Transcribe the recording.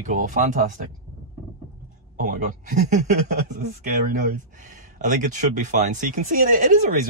Go, fantastic. Oh my god, that's a scary noise. I think it should be fine. So you can see it is a reasonable.